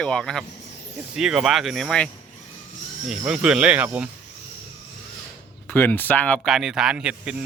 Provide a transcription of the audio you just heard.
ออกนะครับเฮ็ดสีกับบ้าขึ้นนี่ไหม นี่เบิ่งพื้นเลยครับผม พื้นสร้างอัฟกานิสถานเฮ็ดเป็น